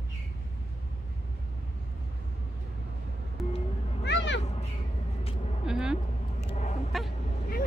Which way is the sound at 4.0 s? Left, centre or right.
Left.